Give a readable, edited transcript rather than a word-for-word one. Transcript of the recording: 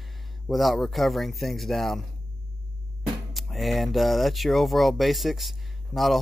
without recovering things down. And that's your overall basics. Not a